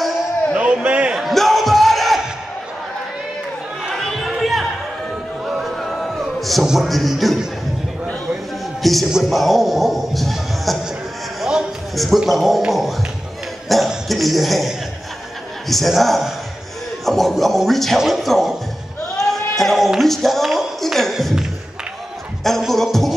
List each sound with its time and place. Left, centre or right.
0.6 s a man's voice: centre
1.1 s a sound: centre
3.9 s chatter: centre
5.4 s music: centre
9.1 s speech: centre
11.9 s a man's voice: centre
19.1 s a sound: centre
22.4 s music: centre